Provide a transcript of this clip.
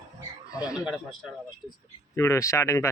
అన్నకాడ first first తీసుకున్నాం. ఇప్పుడు starting.